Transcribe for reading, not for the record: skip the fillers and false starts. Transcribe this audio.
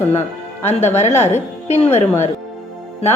சொன்னான். அந்த வரலாறு பின்வருமாறு.